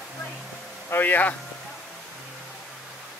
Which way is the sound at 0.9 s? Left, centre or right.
Left.